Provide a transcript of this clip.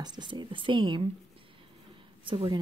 Has to stay the same. So we're going